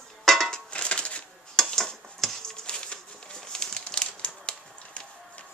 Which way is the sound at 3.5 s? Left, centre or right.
Centre.